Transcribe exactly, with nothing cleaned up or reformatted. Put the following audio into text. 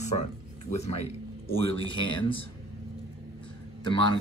Front with my oily hands. Demonic.